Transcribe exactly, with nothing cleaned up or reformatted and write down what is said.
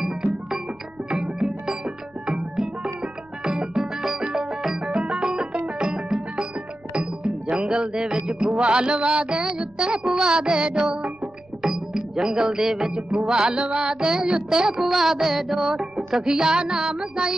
जंगल दे विच खुआ लवा दे उत्ते पुआ दे डोर, जंगल दे विच खुआ लवा दे उत्ते पुआ दे डोर, सखिया नाम साईं।